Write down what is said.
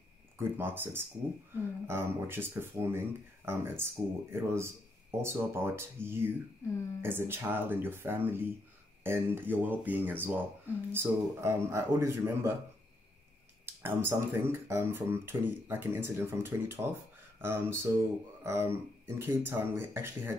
good marks at school or just performing at school. It was also about you as a child and your family and your well-being as well. So I always remember something from an incident from 2012. So in Cape Town, we actually had